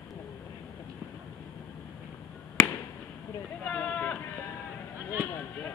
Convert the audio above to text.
그래.